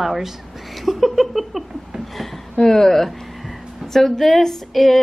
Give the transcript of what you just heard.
Flowers. So this is